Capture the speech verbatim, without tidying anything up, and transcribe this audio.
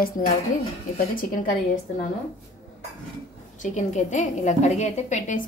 కాబట్టి ఇప్పుడైతే chicken curry చేస్తున్నాను. చికెన్కి అయితే ఇలా కడిగి అయితే పెట్టేసి.